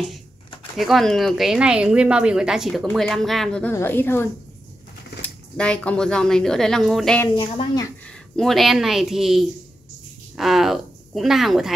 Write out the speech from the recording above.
Thế còn cái này nguyên bao bì người ta chỉ được có 15 gram thôi, tức là ít hơn. Đây còn một dòng này nữa, đấy là ngô đen nha các bác nha. Ngô đen này thì cũng là hàng của Thái.